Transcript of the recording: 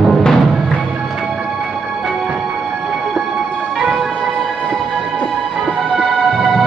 (no speech)